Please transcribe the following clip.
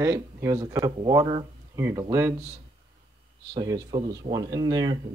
Okay, here's a cup of water. Here are the lids. So here's filters one in there.